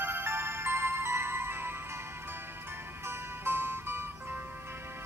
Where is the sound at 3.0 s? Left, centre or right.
Right.